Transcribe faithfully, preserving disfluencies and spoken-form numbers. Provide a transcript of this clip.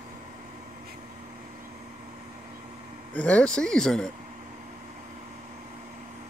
It had seeds in it.